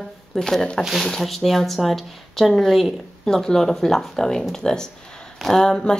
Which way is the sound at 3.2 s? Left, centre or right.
Centre.